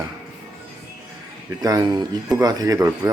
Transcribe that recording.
일단 입구가 되게 넓고요.